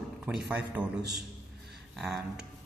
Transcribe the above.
$25, and